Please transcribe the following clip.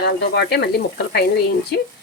పాటే మళ్ళీ ముక్కలు పైన వేయించి.